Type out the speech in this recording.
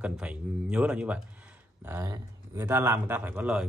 Cần phải nhớ là như vậy. Đấy, người ta làm người ta phải có lời.